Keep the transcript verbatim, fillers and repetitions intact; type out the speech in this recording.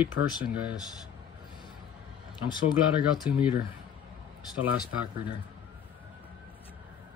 Person, guys. I'm so glad I got to meet her. It's the last pack right there.